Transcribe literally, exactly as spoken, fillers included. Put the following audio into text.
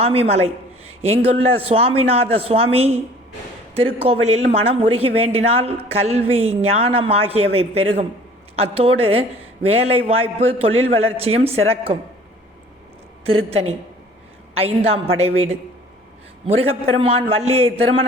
சுவாமிமலை. இங்குள்ள சுவாமிநாத சுவாமி திருக்கோவிலில் மனம் உருகி வேண்டினால் கல்வி, ஞானம் ஆகியவை பெருகும். அத்தோடு வேலை வாய்ப்பு, தொழில் வளர்ச்சியும் சிறக்கும். திருத்தணி ஐந்தாம் படைவீடு. முருகப்பெருமான் வள்ளியை திருமணம்.